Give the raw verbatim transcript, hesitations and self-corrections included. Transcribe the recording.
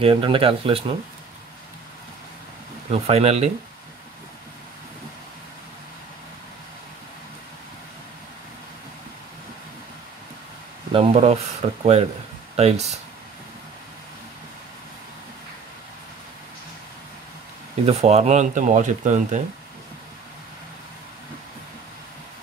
ఏంటంటే calculation finally number of required tiles. ఇది formula అంతే, మామూలు చెప్తాను అంతే.